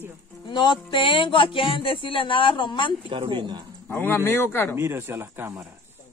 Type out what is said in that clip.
No tengo a quien decirle nada romántico. Carolina. A un amigo, Caro. Mírese a las cámaras.